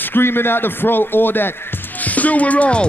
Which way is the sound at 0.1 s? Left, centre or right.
Left.